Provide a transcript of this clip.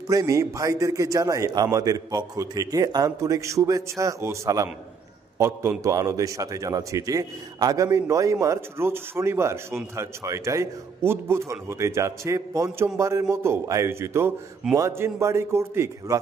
প্রেমী ভাইদেরকে জানাই আমাদের পক্ষ থেকে আন্তরিক শুভেচ্ছা ও সালাম। অত্যন্ত আনন্দের সাথে জানাচ্ছি যে আগামী 9 মার্চ রোজ শনিবার সন্ধ্যা 6টায় উদ্বোধন হতে যাচ্ছে পঞ্চমবারের মতো আয়োজিত মুয়াজ্জিন বাড়ি কর্তৃক।